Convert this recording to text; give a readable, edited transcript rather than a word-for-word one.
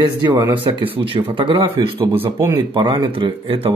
Я сделаю на всякий случай фотографию, чтобы запомнить параметры этого.